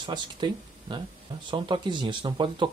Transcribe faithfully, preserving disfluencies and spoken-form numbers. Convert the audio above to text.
fácil que tem, né? Só um toquezinho, você não pode tocar.